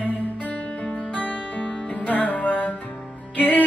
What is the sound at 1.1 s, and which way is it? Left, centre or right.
Music, left.